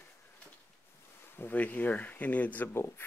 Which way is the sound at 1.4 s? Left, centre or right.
Left.